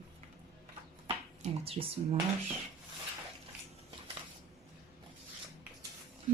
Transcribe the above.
Evet, resim var.